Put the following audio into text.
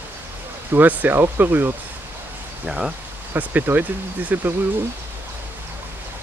Du hast sie auch berührt. Ja. Was bedeutet diese Berührung?